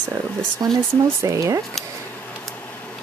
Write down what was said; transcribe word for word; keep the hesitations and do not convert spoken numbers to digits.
So this one is Mosaic.